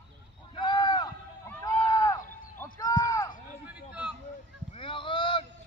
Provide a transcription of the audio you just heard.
Encore! Encore! Encore! Oui, Aaron!